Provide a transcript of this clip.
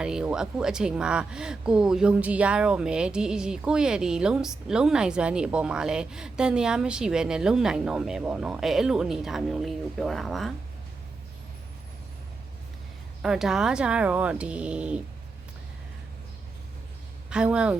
တွေကိုအခုအချိန်မှာကိုယုံကြည်ရတော့မယ်ဒီကိုယ့်ရဲ့ဒီလုပ်နိုင်စွမ်းတွေအပေါ်မှာလဲတန်တရားမရှိဘဲနဲ့လုပ်နိုင်တော့မယ်ပေါ့နော်။အဲ့လိုအနေအထားမျိုးလေးကိုပြောတာပါ။အဲ့တော့ဒါကကြတော့ဒီ pile 1ကို။